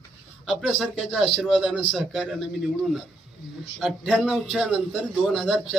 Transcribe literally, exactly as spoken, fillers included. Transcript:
आपल्यासारख्याच्या आशीर्वादानं, सहकार्यानं मी निवडून आलो. अठ्ठ्याण्णवच्या नंतर दोन हजार चार.